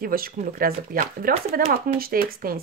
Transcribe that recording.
Și cum lucrează cu ea. Vreau să vedem acum niște extensii.